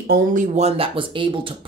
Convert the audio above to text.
Only one that was able to